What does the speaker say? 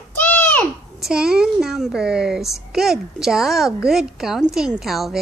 10. 10 numbers. Good job. Good counting, Calvin.